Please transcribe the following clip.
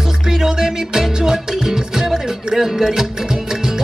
Suspiro de mi pecho a ti es prueba de mi gran cariño.